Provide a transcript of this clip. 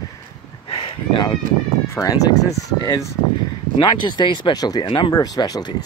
You know, forensics is not just a specialty, a number of specialties.